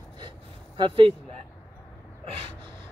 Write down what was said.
Have faith in that.